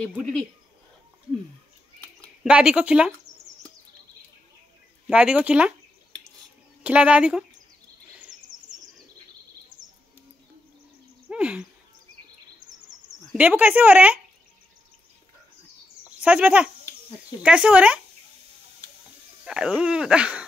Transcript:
बुढ़ी। दादी को खिला, दादी को खिला, खिला दादी को। देबू कैसे हो रहे हैं? सच बता, कैसे हो रहे हैं?